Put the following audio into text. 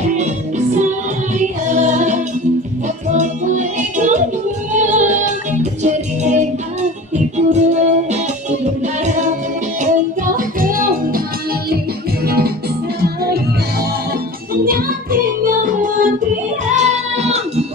Sayang, apa kowe cerita hatiku, ku berharap engkau kembali. Sayang, nganti.